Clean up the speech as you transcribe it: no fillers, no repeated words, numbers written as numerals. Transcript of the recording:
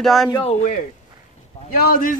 Dime. Yo, where? Yo, there's.